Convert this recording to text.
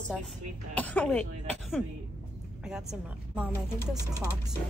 Stuff. Sweet though. Wait. Usually that's sweet. I got some. Mom, I think those clocks are.